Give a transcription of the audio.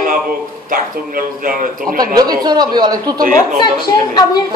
Na bok, tak to měl rozdělané, to měl na A tak kdo ví, bok. co robil, ale tu to To je jedno, to nemůže mít. A mě.